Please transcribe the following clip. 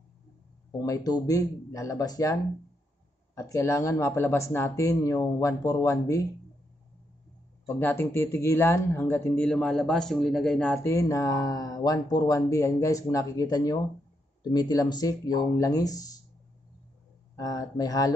Kung may tubig, lalabas yan. At kailangan mapalabas natin yung 141B. Huwag nating titigilan hanggat hindi lumalabas yung linagay natin na 141B. Ayun guys, kung nakikita nyo, tumitilamsik yung langis. At may halo.